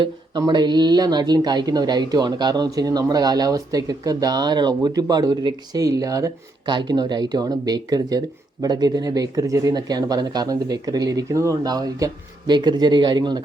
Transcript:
നമ്മുടെ എല്ലാ നാട്ടിലും കായ്ക്കുന്ന ഒരു ഐറ്റമാണ്. കാരണം വെച്ച് കഴിഞ്ഞാൽ നമ്മുടെ കാലാവസ്ഥയ്ക്കൊക്കെ ധാരാളം ഒരുപാട് ഒരു രക്ഷയില്ലാതെ കായ്ക്കുന്ന ഒരു ഐറ്റമാണ് ബേക്കറി ചെറി. ഇവിടെയൊക്കെ ഇതിനെ ബേക്കറി ചെറി എന്നൊക്കെയാണ് പറയുന്നത്. കാരണം ഇത് ബേക്കറിയിൽ ഇരിക്കുന്നത് കൊണ്ടായിരിക്കാം ബേക്കറി ചെറി കാര്യങ്ങളെന്നൊക്കെ.